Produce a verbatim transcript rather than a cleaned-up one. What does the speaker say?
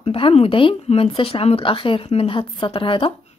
بعمودين، وما ننساش العمود الأخير من هذا السطر هذا.